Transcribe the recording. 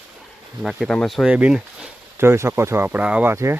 બાકી તમે સોયાબીન જોઈ શકો છો, આપણા આવા છે.